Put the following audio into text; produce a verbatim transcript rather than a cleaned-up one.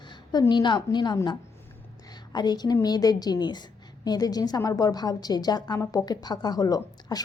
তো নিলাম নিলাম না। আর এখানে মেয়েদের জিনিস, মেয়েদের জিনিস আমার বর ভাবছে যাক আমার পকেট ফাঁকা হলো। আর।